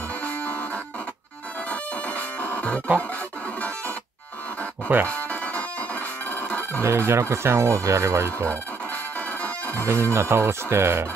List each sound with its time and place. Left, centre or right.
1.7 s music: left
5.0 s music: left
6.8 s speech: right
9.4 s music: left
9.8 s speech: right